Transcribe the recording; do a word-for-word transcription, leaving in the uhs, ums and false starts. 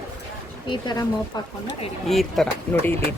ಈ ಥರ ಮೋಪ್ ಹಾಕೊಂಡು ರೆಡಿ. ಈ ಥರ ನೋಡಿ ಇಲ್ಲಿ.